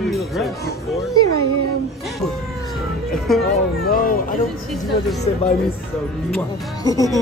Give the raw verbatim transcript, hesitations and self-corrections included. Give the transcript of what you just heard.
Here I am. Oh no, I don't. You want to sit by me? So.